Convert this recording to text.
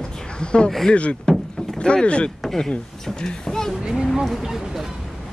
Лежит. Кто лежит? Я не могу тебе дать.